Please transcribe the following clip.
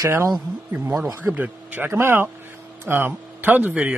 Channel. You're more than welcome to check them out. Tons of videos.